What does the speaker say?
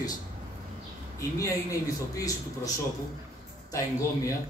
Η μία είναι η μυθοποίηση του προσώπου, τα εγκόμια.